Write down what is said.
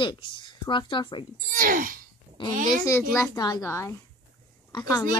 6, Rockstar Freddy. And this is Left Eye Guy. I call him.